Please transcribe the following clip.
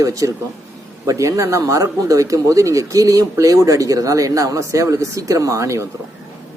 வச்சிருக்கோம். பட் என்னன்னா மரக்கூண்டு வைக்கும்போது நீங்கள் கீழேயும் பிளேவுட் அடிக்கிறதுனால என்ன ஆகும்னா சேவலுக்கு சீக்கிரமாக ஆணி வந்துடும்.